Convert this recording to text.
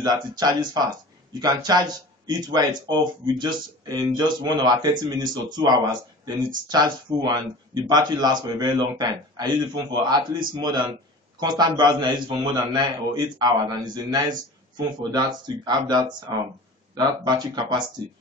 That it charges fast. You can charge it while it's off with just 1 hour 30 minutes or 2 hours, then it's charged full and the battery lasts for a very long time. I use the phone for at least more than constant browsing. I use it for more than 9 or 8 hours, and it's a nice phone for that, to have that battery capacity.